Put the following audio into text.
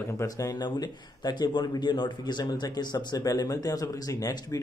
Press करना ना भूलें ताकि आपको वीडियो नोटिफिकेशन मिल सके सबसे पहले। मिलते हैं आपसे किसी नेक्स्ट वीडियो।